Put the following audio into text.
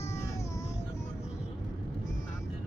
এক। দুই নম্বর হলো তাদের।